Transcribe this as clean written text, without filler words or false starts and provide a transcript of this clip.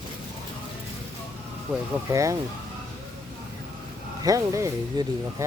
กล้วยก็แพง แพงเด้ อยู่ดีก็แพ